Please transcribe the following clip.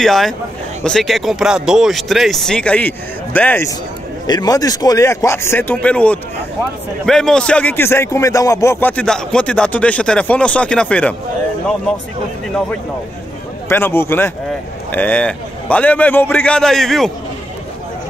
Hein? Você quer comprar 2, 3, 5 aí, 10. Ele manda escolher a 400 um pelo outro. Meu irmão, se alguém quiser encomendar uma boa quantidade, tu deixa o telefone ou só aqui na feira? É 9953989. Pernambuco, né? É. Valeu, meu irmão, obrigado aí, viu?